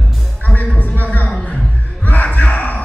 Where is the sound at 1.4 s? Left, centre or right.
Left.